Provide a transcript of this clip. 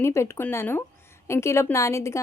పెట్టుకున్నాను. ఇంక ఈలోపు నానిద్దిగా.